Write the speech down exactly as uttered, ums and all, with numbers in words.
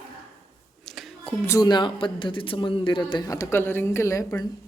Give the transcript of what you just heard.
खूप जुन्या पद्धतीचं मंदिर आहे ते. आता कलरिंग केलं आहे पण.